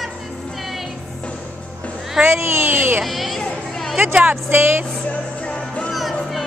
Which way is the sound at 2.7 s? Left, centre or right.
Right.